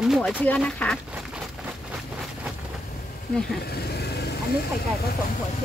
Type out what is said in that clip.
หัวเชื้อนะคะ นี่ค่ะ อันนี้ไข่ไก่ผสมหัวเชื้อ